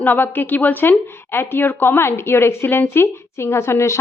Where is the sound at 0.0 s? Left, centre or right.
Left.